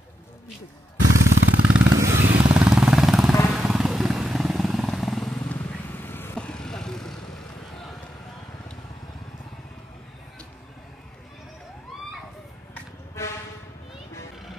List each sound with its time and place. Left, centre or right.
1.0 s a sound: right
1.8 s motorcycle: centre
2.1 s vehicle: right
2.4 s vehicle: centre
12.7 s vehicle: centre